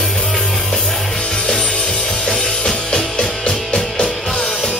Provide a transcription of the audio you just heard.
(no speech)